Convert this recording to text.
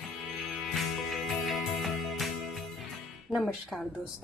नमस्कार दोस्तों।